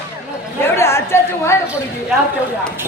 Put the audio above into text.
எப்படி அச்சாச்சும் வாயில போடுங்க. யார் தேவையா?